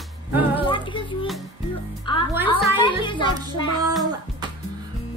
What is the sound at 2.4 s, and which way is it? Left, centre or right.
Speech, centre.